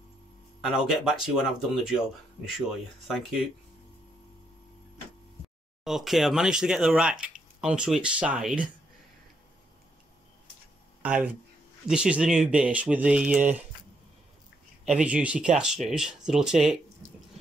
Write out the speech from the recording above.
And I'll get back to you when I've done the job and show you. Thank you. Okay, I've managed to get the rack onto its side. This is the new base with the heavy duty casters that'll take